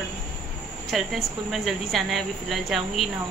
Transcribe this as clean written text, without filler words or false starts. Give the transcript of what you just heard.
चलते हैं स्कूल में, जल्दी जाना है अभी फ़िलहाल, जाऊँगी नहाऊँगी।